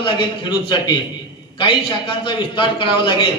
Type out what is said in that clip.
लागेल खेडूतसाठी, काही शाखांचा विस्तार करावा लागेल.